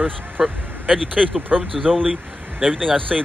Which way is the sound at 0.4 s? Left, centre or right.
Centre.